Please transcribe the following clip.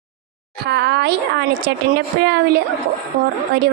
Hi, ആനച്ചേട്ടന്റെ പ്ലാവിൽ ഒരു.